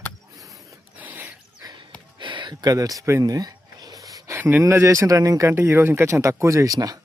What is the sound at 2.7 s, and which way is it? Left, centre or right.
Speech, right.